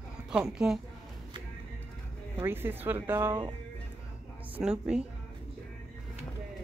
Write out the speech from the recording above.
Pumpkin. Reese's for the dog. Snoopy.